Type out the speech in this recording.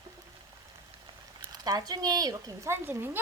나중에 이렇게 유산지는요.